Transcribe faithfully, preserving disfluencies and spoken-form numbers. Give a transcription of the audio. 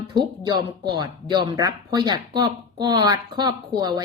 ทุกข์ยอมกอดยอมรับเพราะอยากกอบกอดครอบครัวไว้